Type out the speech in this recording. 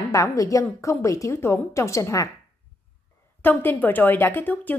Bảo người dân không bị thiếu thốn trong sinh hoạt. Thông tin vừa rồi đã kết thúc chương.